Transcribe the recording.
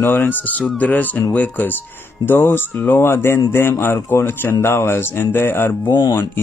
Ignorance, Sudras and Vekas. Those lower than them are called Chandalas, and they are born